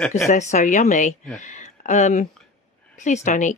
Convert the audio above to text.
Because they're so yummy. Yeah. Please don't eat.